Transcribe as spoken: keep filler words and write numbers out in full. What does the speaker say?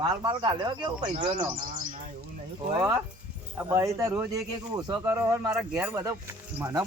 માલ બાલ ગાલ્યો કેવું પૈસાનો? ના ના, એવું નહીં. હો, આ બળી તો રોજ એક એક ઓછો કરો હોય, મારા ઘેર બધો મને.